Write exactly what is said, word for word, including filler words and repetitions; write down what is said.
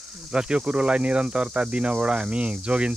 र त्यो कुरोलाई निरन्तरता दिनबाट हामी जोगिन्छौँ।